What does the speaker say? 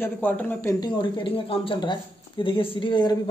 अभी क्वार्टर में पेंटिंग और रिपेयरिंग का काम चल रहा है। ये देखिए सीढ़ी वगैरह भी।